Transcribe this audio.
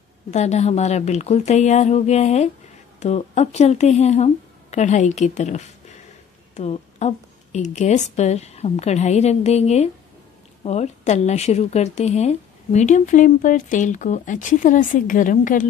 दाना हमारा बिल्कुल तैयार हो गया है। तो अब चलते हैं हम कढ़ाई की तरफ। तो अब एक गैस पर हम कढ़ाई रख देंगे और तलना शुरू करते हैं। मीडियम फ्लेम पर तेल को अच्छी तरह से गरम कर।